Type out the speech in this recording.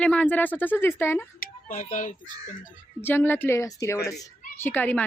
मांजर असं तसंच दिसतंय ना? पाय काळे त्याचे पंजे. जंगलातले असतील एवढंच, शिकारी.